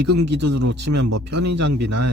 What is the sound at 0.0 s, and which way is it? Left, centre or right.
Speech, right.